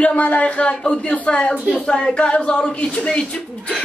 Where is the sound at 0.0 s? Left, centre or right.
Left.